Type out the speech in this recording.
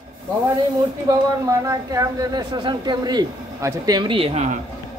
भवानी मूर्ति भवन, माना camp railway station, Temri. अच्छा, टेमरी है, हाँ हाँ।